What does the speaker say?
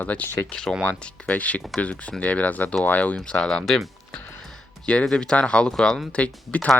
Da çiçek romantik ve şık gözüksün diye biraz da doğaya uyum sağlam, değil mi? Yere de bir tane halı koyalım. Tek bir tane.